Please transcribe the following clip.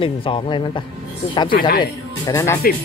1 2อะไรมันปะ30 31แต่นั้นนะ 30